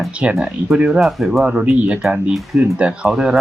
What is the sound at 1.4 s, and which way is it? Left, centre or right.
Speech, centre.